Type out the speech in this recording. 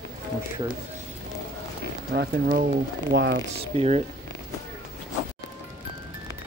More shirts. Rock and roll, wild spirit.